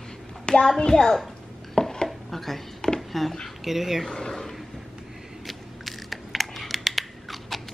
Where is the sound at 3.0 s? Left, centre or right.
Centre.